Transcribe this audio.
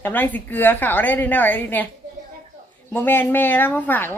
ກຳລັງຊິເກືອເຂົ້າໄດ້ໜ້ອຍນີ້ແນ່ ບໍ່ແມ່ນແມ່ລາວມາຝາກ.